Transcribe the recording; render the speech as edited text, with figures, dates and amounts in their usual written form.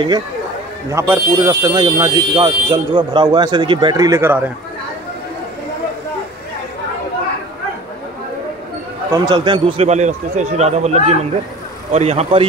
यहाँ पर पूरे रास्ते में यमुना जी का जल जो है भरा हुआ है। ऐसे देखिए बैटरी लेकर आ रहे हैं। तो हम चलते हैं दूसरे वाले रास्ते से श्री राधा वल्लभ जी मंदिर। और यहाँ पर।